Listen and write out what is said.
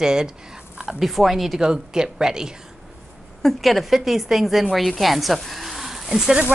Before I need to go get ready. Got to fit these things in where you can. So instead of